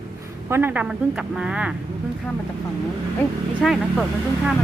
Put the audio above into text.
เพราะนางดำมันเพิ่งกลับมา มันเพิ่งข้ามมาจากฝั่งนู้น เอ้ยไม่ใช่นางเปิดมันเพิ่งข้ามมา